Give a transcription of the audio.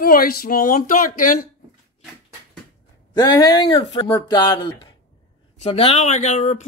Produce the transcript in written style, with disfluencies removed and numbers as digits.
Voice while I'm talking. The hanger ripped out of it. So now I got to replace.